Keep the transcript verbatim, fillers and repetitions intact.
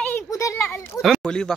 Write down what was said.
उधर उधर। हमें होली।